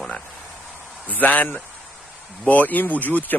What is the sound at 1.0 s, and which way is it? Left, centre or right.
A man's voice, left.